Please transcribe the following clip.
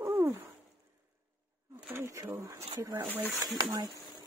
Ooh, oh, very cool. To figure out a way to keep my